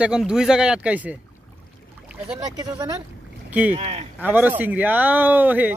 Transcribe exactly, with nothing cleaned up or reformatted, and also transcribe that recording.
এখন দুই জায়গায় আটকাইছে। কি আবারও চিংড়ি। আও হে।